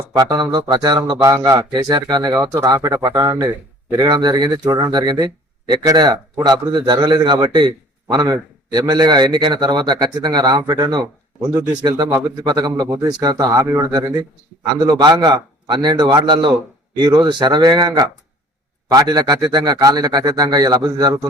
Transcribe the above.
పట్టణంలో ప్రచారంలో భాగంగా కేసీఆర్ కాలనీ కావచ్చు, రామాయంపేట పట్టణాన్ని తిరగడం జరిగింది, చూడడం జరిగింది. ఎక్కడ కూడా అభివృద్ధి జరగలేదు కాబట్టి మనం ఎమ్మెల్యేగా ఎన్నికైన తర్వాత ఖచ్చితంగా రామపేటను ముందుకు తీసుకెళ్తాం, అభివృద్ధి పథకంలో ముందుకు తీసుకెళ్తాం హామీ ఇవ్వడం జరిగింది. అందులో భాగంగా 12 వార్డులలో ఈ రోజు శరవేగంగా పార్టీలకు అతీతంగా, కాలనీలకు అతీతంగా ఇలా అభివృద్ధి జరుగుతుంది.